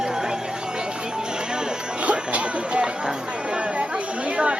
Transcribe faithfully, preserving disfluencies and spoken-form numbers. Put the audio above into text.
การบดีผู้ก่อตั้ง นี่ก็